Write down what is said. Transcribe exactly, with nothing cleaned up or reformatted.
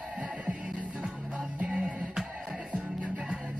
나를 잊을 수 없게.